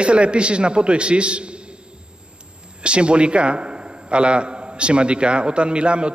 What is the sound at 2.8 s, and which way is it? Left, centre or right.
A man's voice, right.